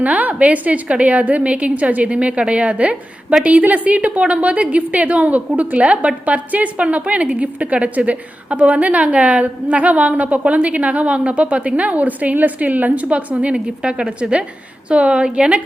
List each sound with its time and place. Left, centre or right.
0.0 s a woman's voice: right